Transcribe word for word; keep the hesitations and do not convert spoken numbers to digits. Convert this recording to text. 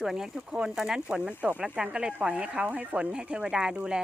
สวนไงทุกคนตอนนั้นฝนมันตกรักจังก็เลยปล่อยให้เขาให้ฝนให้เทวดาดูแล